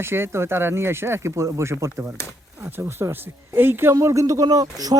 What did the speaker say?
আসে তো তারা নিয়ে এসে আর কি বসে পড়তে পারবে। আচ্ছা, বুঝতে পারছি। এই কম্বল কিন্তু কোনো।